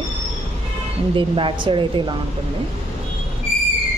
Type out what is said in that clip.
దీని back side అయితే ఇలా ఉంటుంది.